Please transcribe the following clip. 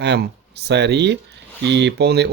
М серії і повний.